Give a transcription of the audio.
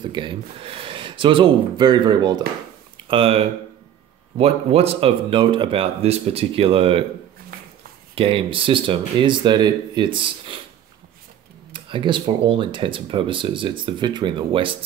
The game. So it's all very, very well done. What's of note about this particular game system is that it's, I guess for all intents and purposes, it's the Victory in the West.